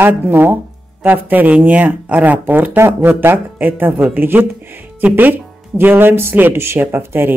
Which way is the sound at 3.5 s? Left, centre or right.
Right.